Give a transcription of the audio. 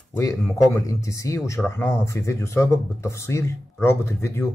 والمقاومة NTC، وشرحناها في فيديو سابق بالتفصيل، رابط الفيديو.